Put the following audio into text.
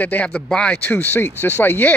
That they have to buy two seats. It's like, yeah,